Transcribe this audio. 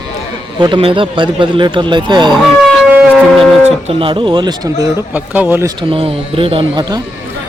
పూట మీద 10-10 లీటర్లు అయితే వస్తుందని చెప్తున్నాడు. ఓలిస్టన్ బ్రీడ్, పక్కా ఓలిస్టన్ బ్రీడ్ అనమాట.